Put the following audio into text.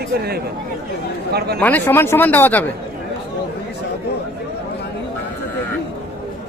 মানে সমান সমান দেওয়া যাবে।